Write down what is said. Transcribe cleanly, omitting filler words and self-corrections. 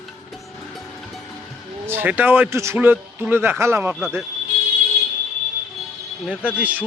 সেটাও একটু তুলে দেখালাম আপনাদের। নেতাজি।